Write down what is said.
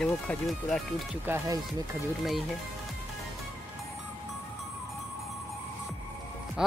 वो खजूर पूरा टूट चुका है, इसमें खजूर नहीं है।